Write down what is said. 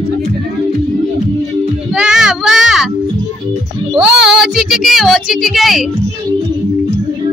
वाह वाह, हो चिटिकै हो चिटिकै।